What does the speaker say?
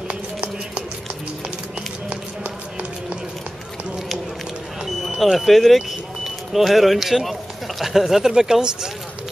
Allee, Frederik, nog een rondje. Zet er bekend.